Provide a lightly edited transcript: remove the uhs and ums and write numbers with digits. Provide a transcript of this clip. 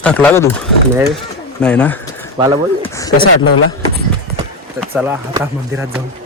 थकला का तू? नाही. नाही ना? मला बोल. कसं वाटलं तुला? तर चला, आता मंदिरात जाऊ.